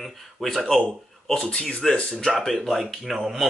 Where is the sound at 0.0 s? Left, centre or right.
Centre.